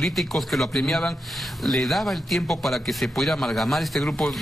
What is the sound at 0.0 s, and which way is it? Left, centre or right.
Speech, centre.